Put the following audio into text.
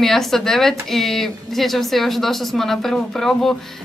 Ja sa 9 i sjećam se još došli smo na prvu probu.